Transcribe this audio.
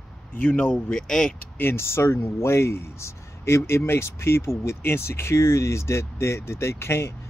you know, react in certain ways. It makes people with insecurities that they can't.